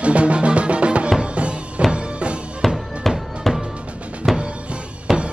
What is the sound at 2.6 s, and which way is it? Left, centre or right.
Music, centre.